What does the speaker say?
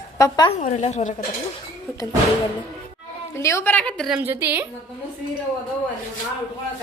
ಪಪ್ಪ ಅವರೆಲ್ಲ ಹೊರಕತ್ತಾರ. ನೀವು ಬರಾಕತ್ತೀರಿ ನಮ್ಮ ಜೊತೆ?